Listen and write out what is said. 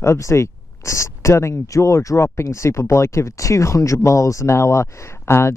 Obviously, stunning, jaw-dropping superbike over 200 miles an hour, and